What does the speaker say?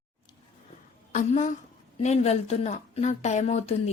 అమ్మా, నేను వెళ్తున్నా, నాకు టైం అవుతుంది.